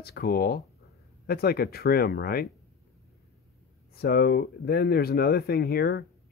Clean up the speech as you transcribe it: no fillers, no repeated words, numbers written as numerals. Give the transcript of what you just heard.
That's cool. That's like a trim, right? So then there's another thing here.